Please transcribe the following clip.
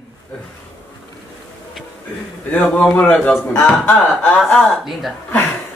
Linda.